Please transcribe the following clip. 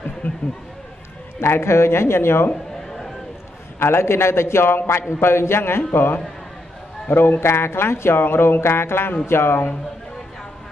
ដែលឃើញហ៎ញាតិញោម? ឥឡូវគេនៅតែចងបាច់អំពៅអញ្ចឹងហ៎ បងរោងការខ្លះចង រោងការខ្លះមិនចង។